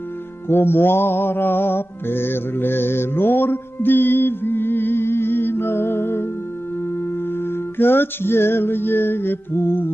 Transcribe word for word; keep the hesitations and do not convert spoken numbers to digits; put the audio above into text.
Comoara perlelor divină, căci El e pur.